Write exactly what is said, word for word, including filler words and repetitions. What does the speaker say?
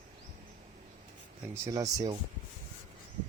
แผงโซลาร์เซลล์